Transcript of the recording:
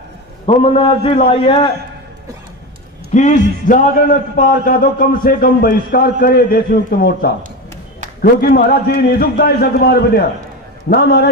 तो मैंने अर्जी लाई है कि इस जागरण अखबार का तो कम से कम बहिष्कार करे दे संयुक्त मोर्चा, क्योंकि हमारा जी नहीं चुकता इस अखबार बिना ना हमारा।